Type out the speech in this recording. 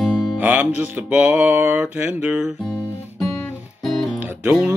I'm just a bartender. I don't